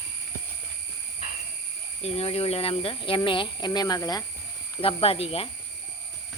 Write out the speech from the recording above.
ಇದು ನೋಡಿ, ಇವಳು ನಮ್ಮದು ಎಮ್ಮೆ ಮಗಳು ಗಬ್ಬಾದೀಗ.